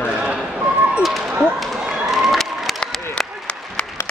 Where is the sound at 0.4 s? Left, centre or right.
Centre.